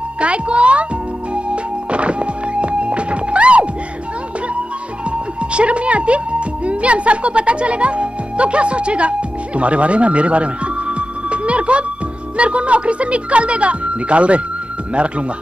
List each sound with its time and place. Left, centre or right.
0.2 s speech: right
1.3 s music: right
5.1 s speech: right
9.6 s music: right
12.4 s speech: right